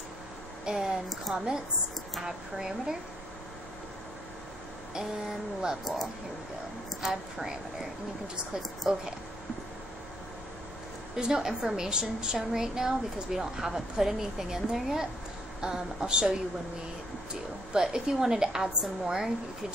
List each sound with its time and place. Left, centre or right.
0.7 s a woman's voice: centre
5.9 s a woman's voice: centre
8.8 s a woman's voice: centre
11.1 s a woman's voice: centre
17.3 s a woman's voice: centre